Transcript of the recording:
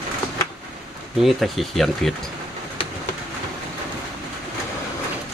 นี่แต่ขี้เขียนผิด